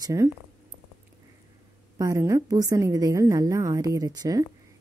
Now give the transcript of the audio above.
பாருங்கள், பூசணி விதைகள் நல்லா ஆறிடுச்சு.